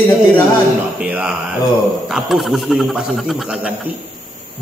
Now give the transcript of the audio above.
Napirahan. Oo, napirahan. Oo. Tapos gusto yung pasyente makaganti.